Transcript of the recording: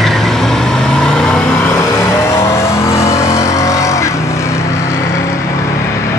(no speech)